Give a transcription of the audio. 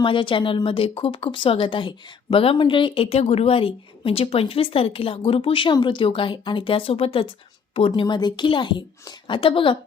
माझ्या चॅनलमध्ये खूप खूप स्वागत आहे. बघा मंडळी, येत्या गुरुवारी म्हणजे 25 तारखेला गुरुपुष्य अमृत योग आहे आणि त्यासोबतच पौर्णिमा देखील आहे. आता बघा.